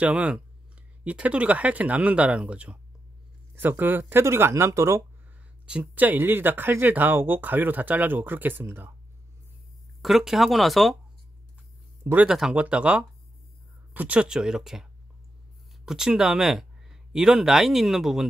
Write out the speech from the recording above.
점은 이 테두리가 하얗게 남는다라는 거죠. 그래서 그 테두리가 안 남도록 진짜 일일이 다 칼질 다 하고 가위로 다 잘라주고 그렇게 했습니다. 그렇게 하고 나서 물에다 담갔다가 붙였죠. 이렇게 붙인 다음에 이런 라인 있는 부분.